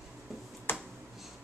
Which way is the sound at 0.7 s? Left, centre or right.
Left.